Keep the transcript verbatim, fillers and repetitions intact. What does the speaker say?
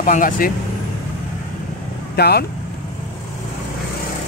Apa enggak sih? Down.